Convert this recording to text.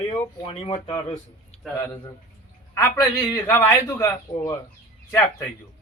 પોણીમાં તરસ. આપણે 20 વીઘા વાયું તું કે ઓવર. શાક થઈ ગયું.